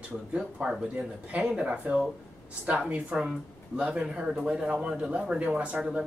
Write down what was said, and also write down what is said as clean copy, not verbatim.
To a good part, but then the pain that I felt stopped me from loving her the way that I wanted to love her. And then when I started loving